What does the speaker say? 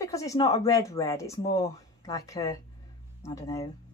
Because it's not a red red, it's more like a, I don't know,